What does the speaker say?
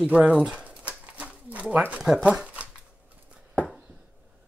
Ground black pepper.